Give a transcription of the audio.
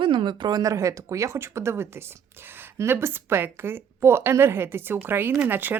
Новинами про енергетику. Я хочу подивитись небезпеки по енергетиці України на червень.